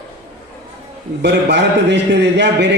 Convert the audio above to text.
ಬರೀ ಭಾರತ ದೇಶದಲ್ಲಿ ಇದೆಯಾ, ಬೇರೆ?